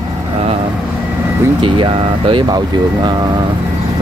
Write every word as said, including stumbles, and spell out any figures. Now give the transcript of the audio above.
À, quý anh chị à, tới bảo dưỡng à,